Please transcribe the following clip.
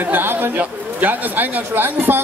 Damen. Ja. Wir hatten das eingangs schon angefangen.